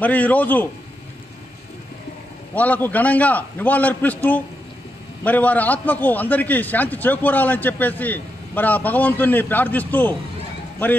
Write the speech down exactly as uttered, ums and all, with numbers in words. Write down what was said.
మరి ఈరోజు వాళ్లకు ఘనంగా నివాళులర్పిస్తూ మరి వారి ఆత్మకు అందరికీ శాంతి చేకూరాలని చెప్పేసి మరి ఆ భగవంతుణ్ణి ప్రార్థిస్తూ మరి.